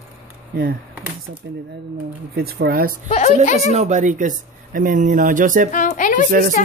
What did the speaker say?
Yeah, I just opened it. I don't know if it's for us. But so let us know, buddy, because I mean, you know, Joseph. Oh, anyways, let us.